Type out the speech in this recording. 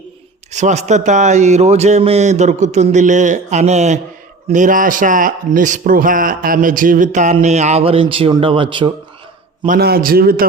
స్వస్థత ఈ రోజేమీ దొరుకుతుందిలే అనే నిరాశ, నిస్పృహ ఆమె జీవితాన్ని ఆవరించి ఉండవచ్చు. మన జీవితం.